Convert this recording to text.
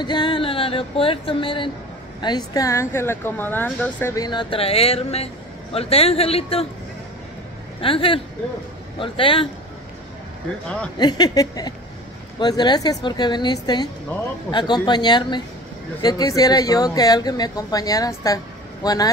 Ya en el aeropuerto, miren. Ahí está Ángel acomodándose, vino a traerme. Voltea, Angelito. Ángel, voltea. ¿Qué? Ah. Pues gracias porque viniste No, pues a acompañarme. ¿Qué quisiera yo que alguien me acompañara hasta Guanajuato?